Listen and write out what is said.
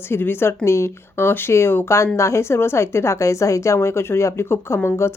हिरवी चटणी, शेव, कांदा हे सर्व साहित्य टाकायचं आहे, ज्यामुळे कचोरी आपली खूप खमंग.